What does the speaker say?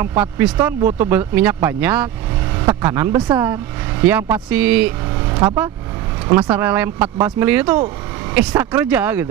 4 piston butuh minyak banyak, tekanan besar. Yang pasti apa, Master Relay 14 mili itu ekstra kerja gitu.